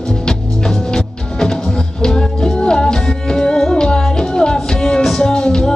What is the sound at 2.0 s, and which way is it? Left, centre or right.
Music, centre.